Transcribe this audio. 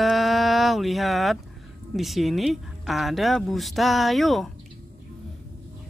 Wow, lihat di sini ada bus Tayo.